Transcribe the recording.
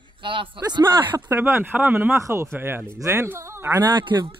خلاص. بس ما أحط ثعبان، حرام، أنا ما اخوف عيالي. زين، عناكب.